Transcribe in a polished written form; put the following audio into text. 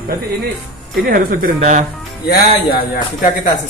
Berarti ini harus lebih rendah. Ya. Kita.